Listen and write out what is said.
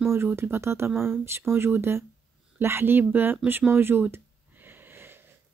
موجود، البطاطا مش موجودة، الحليب مش موجود.